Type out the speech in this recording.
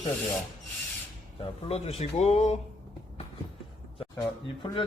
돼요. 자, 풀어주시고, 자, 이 풀려.